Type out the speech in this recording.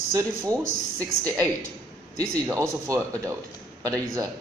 3468. This is also for adult, but it's a